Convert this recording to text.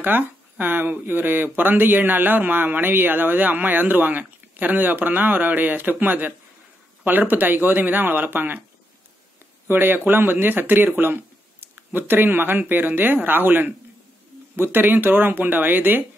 இவர் பிறந்து 7 நாளில் அவர் மனைவி, அதாவது அம்மா இறந்துருவாங்க. இறந்ததுக்கு அப்புறம் தான் அவருடைய ஸ்டெப் மதர், வளர்ப்பு தாய் கௌதமி தான் அவங்களை வளர்ப்பாங்க. இவருடைய குலம் வந்து சத்திரியர் குலம். புத்தரின் மகன் பேர் வந்து ராகுலன். புத்தரின் துறவரம் பூண்ட வயது